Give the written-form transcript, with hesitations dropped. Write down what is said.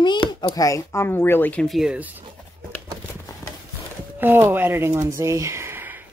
Me? Okay, I'm really confused. Oh, editing Lindsay.